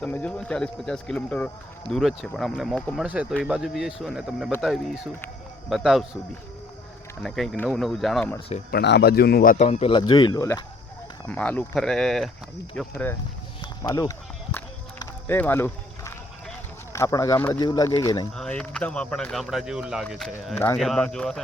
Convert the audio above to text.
તમે જોશો ને 40-50 કિલોમીટર દૂર જ છે, પણ અમને મોકો મળશે તો એ બાજુ બી જઈશું અને તમને બતાવી દઈશું, બતાવશું બી અને કંઈક નવું નવું જાણવા મળશે. પણ આ બાજુનું વાતાવરણ પહેલાં જોઈ લો. લે, આ માલું ફરે, આવી ગયો ફરે. માલુ, એ માલુ, આપણા ગામડા જેવું લાગે કે નહીં? હા, એકદમ આપણા ગામડા જેવું લાગે છે. ડાંગર જ્યાં જોવા.